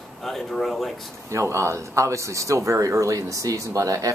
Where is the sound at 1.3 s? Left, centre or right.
Right.